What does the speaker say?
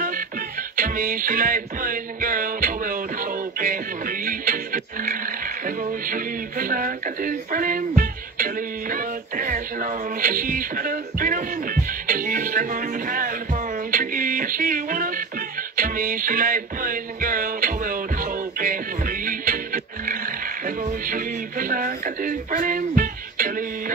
Tell me she like boys and girls, oh well, that's okay for me. I go cheap, 'cause I got this running me. Kelly dancing on me, she's got a green on me. And she's straight from California, freaky, yeah, she wanna. Tell me she like boys and girls, oh well, that's okay for me. I go cheap, 'cause I got this running me. Kelly.